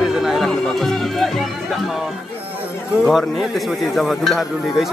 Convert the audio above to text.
आइराख्नु भएको छ गर्ने। त्यसपछि जब दुलहा दुलही गइसके।